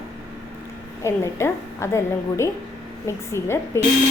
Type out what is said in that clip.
എന്നിട്ട് അതെല്ലാം കൂടി മിക്സിയിൽ പേസ്റ്റ്.